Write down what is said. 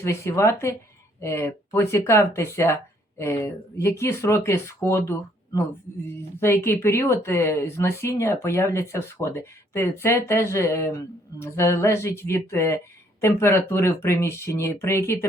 Висівати, поцікавтеся, які сроки сходу, ну, за який період з насіння появляться всходи. Це теж залежить від температури в приміщенні, при якій